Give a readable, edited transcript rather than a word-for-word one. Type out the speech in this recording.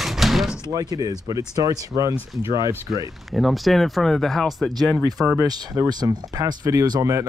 just like it is, but it starts, runs, and drives great. And I'm standing in front of the house that Jen refurbished. There were some past videos on that.